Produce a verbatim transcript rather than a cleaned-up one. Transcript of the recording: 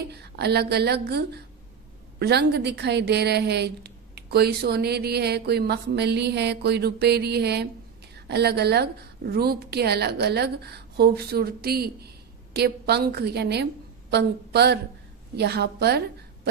अलग अलग रंग दिखाई दे रहे हैं। कोई सोनेरी है, कोई मखमली है, कोई रुपेरी है। अलग अलग रूप के, अलग अलग खूबसूरती के पंख यानी पंख पर यहाँ पर।